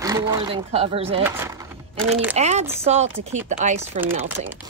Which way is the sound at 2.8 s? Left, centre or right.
Centre.